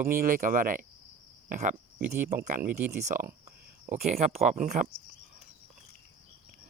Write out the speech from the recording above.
มีเลยก็ว่าได้ นะครับ วิธีป้องกันวิธีที่ 2 โอเคครับ ขอบคุณครับ